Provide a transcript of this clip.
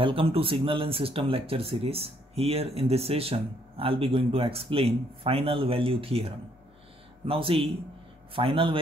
Welcome to Signal and System lecture series. Here in this session, I'll be going to explain final value theorem. Now see, final